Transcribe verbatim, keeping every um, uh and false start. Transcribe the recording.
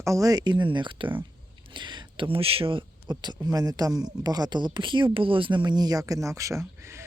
Але і не нехтую. Тому що от в мене там багато лопухів було, з ними ніяк інакше.